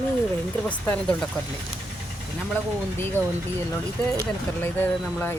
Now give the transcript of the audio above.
ഭയങ്കര പ്രസ്ഥാനം ഇതുണ്ടൊക്കെ. പിന്നെ നമ്മളെ കൂന്തി കൗന്തി എല്ലാം ഇത് ഇതെനിക്കറിയില്ല. ഇത് നമ്മളെ.